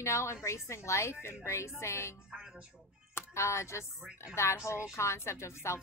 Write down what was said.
Embracing life, embracing just that whole concept of self.